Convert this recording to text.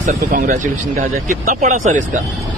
Sir को congratulation कहा जाए। कितना पड़ा सर इसका?